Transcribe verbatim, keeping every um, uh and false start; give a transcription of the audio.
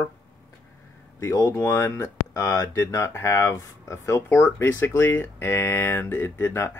The old one uh, did not have a fill port, basically, and it did not